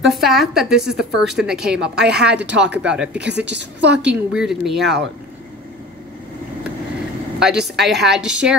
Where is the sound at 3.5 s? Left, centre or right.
Right.